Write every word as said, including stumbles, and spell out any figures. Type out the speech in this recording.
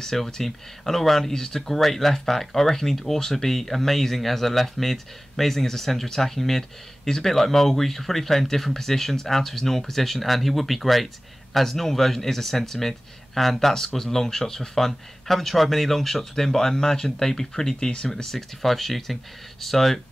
Silver team, and all round he's just a great left back. I reckon he'd also be amazing as a left mid, amazing as a centre attacking mid. He's a bit like Mulgrew, you could probably play in different positions out of his normal position, and he would be great, as normal version is a centre mid, and that scores long shots for fun. Haven't tried many long shots with him, but I imagine they'd be pretty decent with the sixty-five shooting. So